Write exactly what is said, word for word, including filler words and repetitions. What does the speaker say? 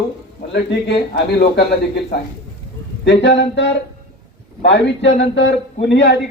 म्हणलं ठीक आहे, आम्ही लोकांना देखील सांगितलं. त्याच्यानंतर बावीसच्या नंतर कुणीही अधिकारी.